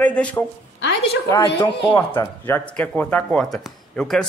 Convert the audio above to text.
Peraí, deixa que eu... Ai, deixa eu comer. Ah, então corta. Já que tu quer cortar, corta. Eu quero